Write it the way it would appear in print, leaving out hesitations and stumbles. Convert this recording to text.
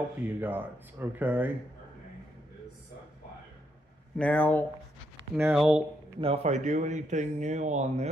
Help you guys, okay? Now, if I do anything new on